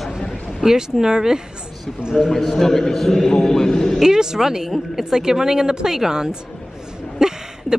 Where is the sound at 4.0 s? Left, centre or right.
Centre.